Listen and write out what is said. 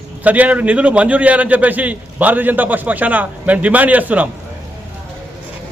సరైన నిధులు మంజూరు చేయాలని చెప్పేసి భారతీయ జనతా పక్ష పక్షాన మేము డిమాండ్ చేస్తున్నాం.